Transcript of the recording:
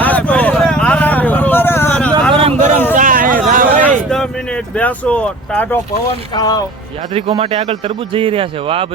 ગરમ ગરમ ચા હે. 10 મિનિટ બેસો, ટાઢો પવન ખાઓ. યાત્રિકો માટે આગળ તરબૂચ જઈ રહ્યા છે. વાહ.